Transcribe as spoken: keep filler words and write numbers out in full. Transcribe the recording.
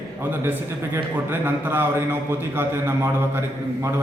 ಒಂದು death certificate ಕೊಟ್ಟರೆ ನಂತರ ಅವರಿಗೆ ನಾವು ಪೋತಿ ಖಾತೆಯನ್ನು ಮಾಡುವ ಕಾರ್ಯ ಮಾಡುವ.